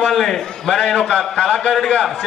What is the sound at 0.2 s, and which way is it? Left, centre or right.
A man's voice, centre.